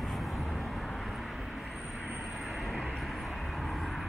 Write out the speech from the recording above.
(no speech)